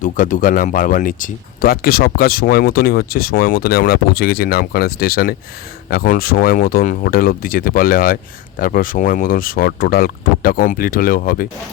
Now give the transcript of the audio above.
দুর্গা দুর্গা নাম বারবার নিচ্ছি। তো আজকে সব কাজ সময় মতনই হচ্ছে, সময় মতনই আমরা পৌঁছে গেছি নামখানা স্টেশনে। এখন সময় মতন হোটেল অবধি যেতে পারলে হয়, তারপর সময় মতন টোটাল ট্যুরটা কমপ্লিট হলেও হবে।